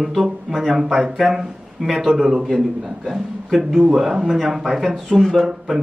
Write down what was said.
Untuk menyampaikan metodologi yang digunakan, kedua menyampaikan sumber.